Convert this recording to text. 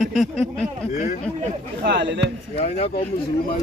Kgale ne. Ya nyaka o mozuma.